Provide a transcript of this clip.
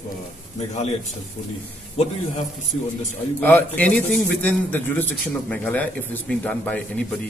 Meghalaya itself only. What do you have to say on this? Are you going to take up Anything within the jurisdiction of Meghalaya, if it's been done by anybody.